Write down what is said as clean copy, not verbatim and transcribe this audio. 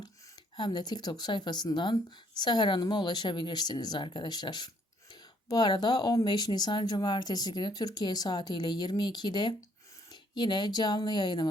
hem de TikTok sayfasından Seher Hanım'a ulaşabilirsiniz arkadaşlar. Bu arada 15 Nisan Cumartesi günü Türkiye saatiyle 22'de yine canlı yayınımız.